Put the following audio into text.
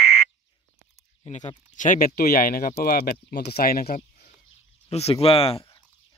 นี่นะครับ ใช้แบตตัวใหญ่นะครับ เพราะว่าแบตมอเตอร์ไซค์นะครับ รู้สึกว่า